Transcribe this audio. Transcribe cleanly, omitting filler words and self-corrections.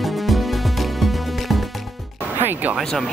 Hey guys, I'm